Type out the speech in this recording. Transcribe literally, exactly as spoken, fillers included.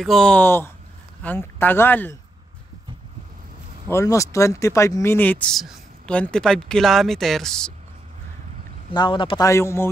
Ko, ang tagal. Almost twenty-five minutes, twenty-five kilometers. Nauna pa tayong umuwi.